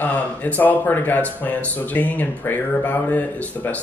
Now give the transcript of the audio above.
It's all part of God's plan, so just being in prayer about it is the best.